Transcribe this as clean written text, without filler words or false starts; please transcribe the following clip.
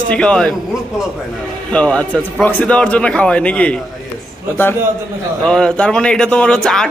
খাওয়ায়। মুরগ পোলাও খায় না। ও আচ্ছা আচ্ছা, প্রক্সি দেওয়ার জন্য খাওয়ায় নাকি? তার মানে এটা তোমার হচ্ছে।